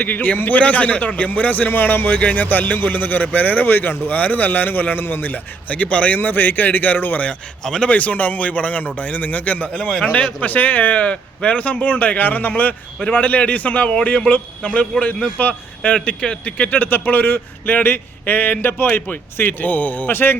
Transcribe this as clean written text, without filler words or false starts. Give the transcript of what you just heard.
Empuraan cinema കാണാൻ പോയി കഴിഞ്ഞാൽ തല്ലും കൊല്ലുന്ന കയറി. പെരേര പോയി കണ്ടു, ആരും തല്ലാനും കൊല്ലാനൊന്നും വന്നില്ല. അതൊക്കെ പറയുന്ന ഫേക്ക് ഐഡിക്കാരോട് പറയാം, അവന്റെ പൈസ കൊണ്ട് അവൻ പോയി പടം കണ്ടോട്ടെ, അതിന് നിങ്ങൾക്ക് എന്താ അല്ലേ മകനെ? കണ്ടേ. പക്ഷേ വേറെ സംഭവം ഉണ്ടായി. കാരണം നമ്മൾ ഒരുപാട് ലേഡീസ് നമ്മൾ അവോയ്ഡ് ചെയ്യുമ്പോഴും നമ്മൾ കൂടെ ഇന്നിപ്പോൾ ടിക്കറ്റ് എടുത്തപ്പോൾ ഒരു ലേഡി എന്റെ ഒപ്പം ആയിപ്പോയി സീറ്റ്. പക്ഷേ.